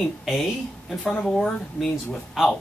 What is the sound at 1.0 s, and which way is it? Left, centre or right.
Speech, left.